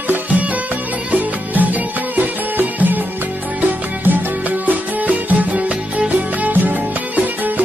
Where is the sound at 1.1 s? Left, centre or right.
Right.